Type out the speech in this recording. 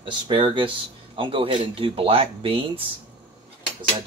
Asparagus. I'm going to go ahead and do black beans because I